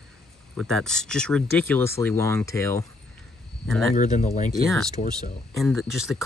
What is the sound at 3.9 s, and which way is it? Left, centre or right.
Speech, centre.